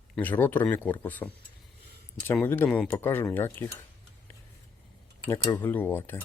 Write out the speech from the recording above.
Між ротором і корпусом. У цьому відео ми вам покажемо, як регулювати.